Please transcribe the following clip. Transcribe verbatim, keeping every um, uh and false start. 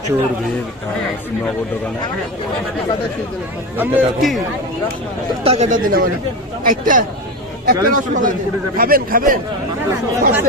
প্রচুর ভিড় নগর দোকানে। আপনি কি টাকাটা দিন আমার একটা একটা রসমালাই দিন। খাবেন খাবেন।